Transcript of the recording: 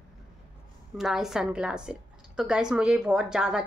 Nice sunglasses. तो guys मुझे बहुत ज़्यादा।